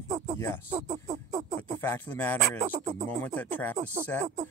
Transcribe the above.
Yes. But the fact of the matter is, the moment that trap is set,